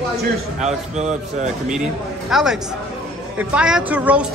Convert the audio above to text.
Cheers. Alex Phillips, comedian. Alex, if I had to roast